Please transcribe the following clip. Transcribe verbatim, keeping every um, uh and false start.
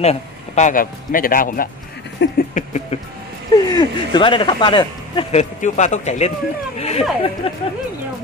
เนอะป้ากับแม่จะด่าผมละ สุดท้ายเลยนะครับป้าเด้อ จู้ป้าต้องใจเล่น